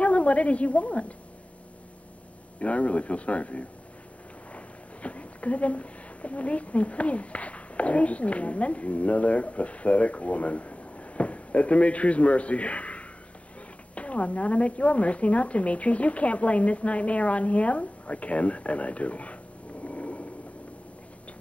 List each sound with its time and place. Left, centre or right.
0.0 s a woman's voice: left
2.6 s speech: left
19.8 s a sound: left